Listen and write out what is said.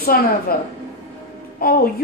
Son of a... Oh, you.